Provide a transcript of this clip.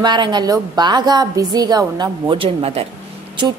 రంగంలో బాగా బిజీగా ఉన్న మోడ్రన్ మదర్.